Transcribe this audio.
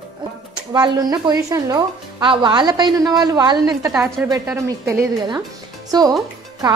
వాళ్ళు ఉన్న పొజిషన్లో ఆ వాళ్ళపైన ఉన్న వాళ్ళు వాళ్ళని ఎంత టార్చర్ పెట్టారో మీకు తెలియదు కదా. సో.